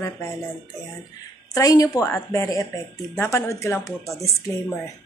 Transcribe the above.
Repellent. Ayan. Try nyo po at very effective. Napanood ko lang po to. Disclaimer.